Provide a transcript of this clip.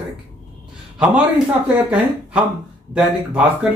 करेंगे। हमारे हिसाब से अगर कहें, हम दैनिक भास्कर।